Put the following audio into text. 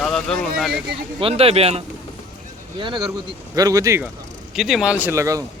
दादा दररोज आले. कोणतं आहे बियाणं? बियाणं घरगुती. घरगुती का? किती माल शिल्लक अजून?